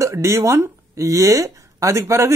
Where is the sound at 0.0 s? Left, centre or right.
Right.